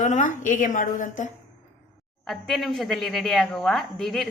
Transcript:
ನೋಡೋಣ ಹೇಗೆ ಮಾಡುವುದಂತ. 10 ನಿಮಿಷದಲ್ಲಿ ರೆಡಿಯಾಗುವ ದಿಢೀರ್.